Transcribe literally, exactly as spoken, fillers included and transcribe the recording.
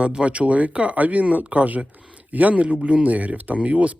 Два чоловіка, а він каже: "Я не люблю негрів". Там його.